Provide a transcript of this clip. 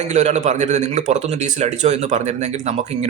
ഒരാൾ പറഞ്ഞിരുന്നത് നിങ്ങൾ പുറത്തുനിന്ന് ഡീസൽ അടിച്ചോ എന്ന് പറഞ്ഞിരുന്നെങ്കിൽ നമുക്ക് ഇങ്ങനെ.